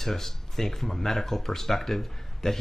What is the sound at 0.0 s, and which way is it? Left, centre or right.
Speech, centre.